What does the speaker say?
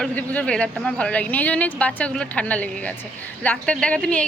সরস্বতী পুজোর ওয়েদারটা আমার ভালো লাগেনি, এই জন্যই বাচ্চাগুলো ঠান্ডা লেগে গেছে। ডাক্তার দেখাতে নিয়ে।